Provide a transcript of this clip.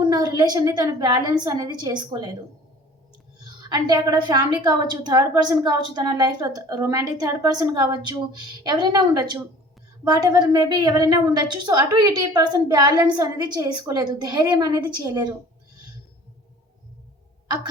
ఉన్న రిలేషన్ని తను బ్యాలెన్స్ అనేది చేసుకోలేదు. అంటే అక్కడ ఫ్యామిలీ కావచ్చు, థర్డ్ పర్సన్ కావచ్చు, తన లైఫ్లో romantic third person కావచ్చు, ఎవరైనా ఉండొచ్చు. What ever maybe ఎవరైనా ఉండొచ్చు. సో అటు ఇటు ఈ పర్సన్ బ్యాలెన్స్ అనేది చేసుకోలేదు, ధైర్యం అనేది చేయలేరు. ఆ.